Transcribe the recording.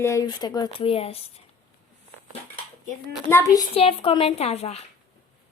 Ile już tego tu jest? Jeden Napiszcie w komentarzach.